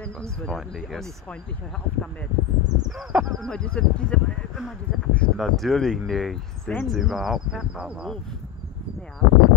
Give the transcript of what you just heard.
Was Uwe, da sind die auch Freundliches. Nicht freundlich, hör auf damit. Immer diese Abstufung. Natürlich nicht. Sind sie überhaupt nicht, Mama. Auf. Nervt.